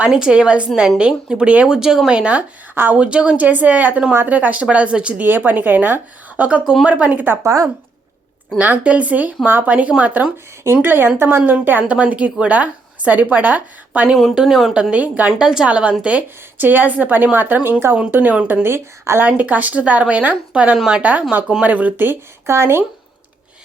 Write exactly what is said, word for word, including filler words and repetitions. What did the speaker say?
పని చేయవలసిందండి. ఇప్పుడు ఏ ఉద్యోగమైనా ఆ ఉద్యోగం చేసే అతను మాత్రమే కష్టపడాల్సి వచ్చింది ఏ పనికైనా, ఒక కుమ్మరి పనికి తప్ప. నాకు తెలిసి మా పనికి మాత్రం ఇంట్లో ఎంతమంది ఉంటే అంతమందికి కూడా సరిపడా పని ఉంటూనే ఉంటుంది. గంటలు చాలవంతే, చేయాల్సిన పని మాత్రం ఇంకా ఉంటూనే ఉంటుంది. అలాంటి కష్టతరమైన పని అన్నమాట మా కుమ్మరి వృత్తి. కానీ.